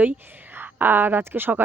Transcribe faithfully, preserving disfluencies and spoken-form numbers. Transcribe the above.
আর আজকে সকাল।